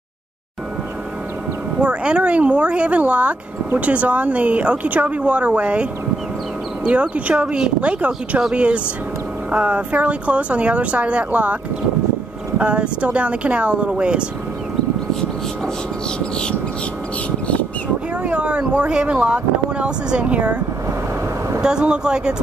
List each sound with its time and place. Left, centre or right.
1.8 s speech: centre
12.5 s speech: centre
18.2 s speech: centre